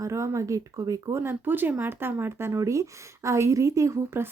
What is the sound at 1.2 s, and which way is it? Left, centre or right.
A woman's voice, right.